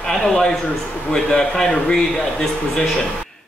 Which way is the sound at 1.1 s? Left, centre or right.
Centre.